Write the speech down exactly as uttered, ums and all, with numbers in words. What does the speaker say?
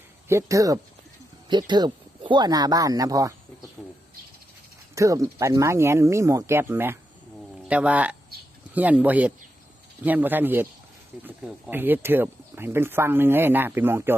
เฮ็ดเทิบเฮ็ดเทิบขั้วหน้าบ้านนะพอ นี่ก็ถูก เทิบปันหมาแงนมีหมวกแก๊บไหม โอ้ แต่ว่าเฮียนบ่เฮ็ดเฮียนบ่ทันเฮ็ด ที่กระเทือบก่อน เฮ็ดเทิบให้เป็นฟังหนึงเลยนะเป็นหมองจอด